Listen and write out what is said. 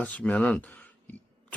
하시면은.